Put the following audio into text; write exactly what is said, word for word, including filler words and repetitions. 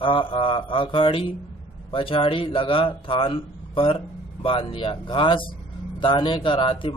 अखाड़ी पछाड़ी लगा थान पर बांध लिया। घास दाने का रातिब।